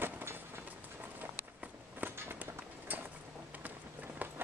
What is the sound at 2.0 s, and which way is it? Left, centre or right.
Walk, right.